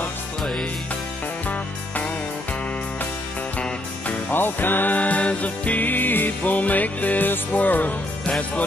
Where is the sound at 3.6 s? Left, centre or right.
Left.